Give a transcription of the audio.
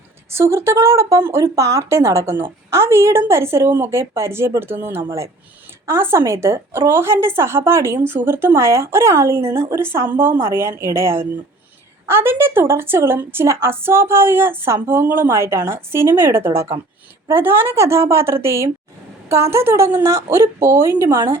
സുഹൃത്തുക്കളോടൊപ്പം ഒരു പാർട്ടി നടക്കുന്നു. ആ വീടും പരിസരവും ഒക്കെ പരിചയപ്പെടുത്തുന്നു നമ്മളെ. ആ സമയത്ത് റോഹന്റെ സഹപാഠിയും സുഹൃത്തുമായ ഒരാളിൽ നിന്ന് ഒരു സംഭവം അറിയാൻ ഇടയാകുന്നു. അതിന്റെ തുടർച്ചകളും ചില അസ്വാഭാവിക സംഭവങ്ങളുമായിട്ടാണ് സിനിമയുടെ തുടക്കം. പ്രധാന കഥാപാത്രത്തെയും കഥ തുടങ്ങുന്ന ഒരു പോയിന്റുമാണ്.